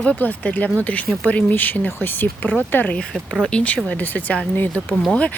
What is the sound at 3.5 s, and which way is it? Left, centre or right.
Speech, left.